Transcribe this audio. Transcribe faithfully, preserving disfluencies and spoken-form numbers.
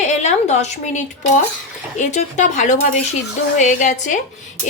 এলাম দশ মিনিট পর, এঁচোড়টা ভালোভাবে সিদ্ধ হয়ে গেছে।